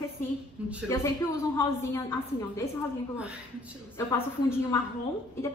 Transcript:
Esqueci. Mentiroso. Eu sempre uso um rosinha assim, ó. Desse rosinha que eu gosto. Mentiroso. Eu passo o fundinho marrom e depois.